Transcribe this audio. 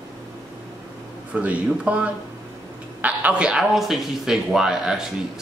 For the UPod? Okay, I don't think he think why actually.